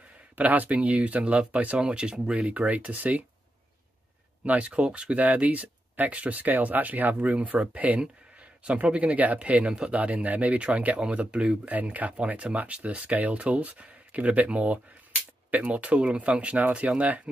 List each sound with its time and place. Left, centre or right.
0.4 s speech: right
4.5 s speech: right
8.0 s a sound: centre
8.8 s speech: centre